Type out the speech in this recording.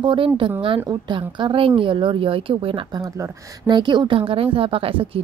Campurin dengan udang kering ya, Lur, ya. Iki enak banget, Lur. Nah, iki udang kering saya pakai segini.